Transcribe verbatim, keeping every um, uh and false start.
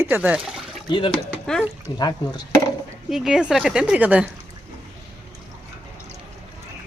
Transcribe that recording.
ಐತದ. ಇದಲ್ರಿ. ಹಾಂ. ಇಲ್ಲಿ ಹಾಕಿ ನೋಡ್ರಿ. ಈಗ ಹೆಸ್ರಾಕತ್ತೇನ್ರಿ ಈಗ ಅದ?